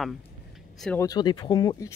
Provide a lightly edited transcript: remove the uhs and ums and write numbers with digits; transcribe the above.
C'est le retour des promos.